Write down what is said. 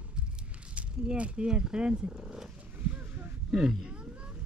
Yes, we are friends. Yeah.